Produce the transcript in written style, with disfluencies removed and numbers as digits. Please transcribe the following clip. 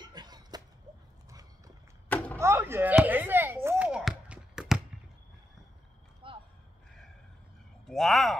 Oh yeah, 8-4. Wow.